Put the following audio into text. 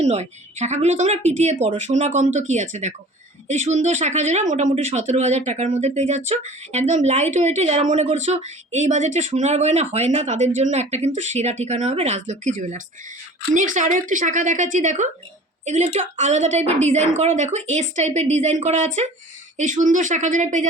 নয়, শাখাগুলো তোমরা পিটিয়ে পড়ো, সোনা কম তো কি আছে। দেখো এই সুন্দর শাখা জোড়া মোটামুটি 17,000 টাকার মধ্যে পেয়ে যাচ্ছ, একদম লাইট ওয়েটে। যারা মনে করছো এই বাজেটে সোনার গয়না হয় না, তাদের জন্য একটা কিন্তু সেরা ঠিকানা হবে রাজলক্ষ্মী জুয়েলার্স। নেক্সট আরও একটি শাখা দেখাচ্ছি, দেখো এগুলো একটু আলাদা টাইপের ডিজাইন করা, দেখো এস টাইপের ডিজাইন করা আছে। এই সুন্দর শাখা জোড়া পেয়ে।